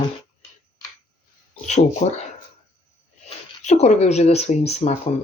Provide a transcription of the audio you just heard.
Цукор. Цукор ви вже за своїм смаком.